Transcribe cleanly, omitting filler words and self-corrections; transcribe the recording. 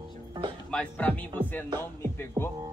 Mas pra mim você não me pegou.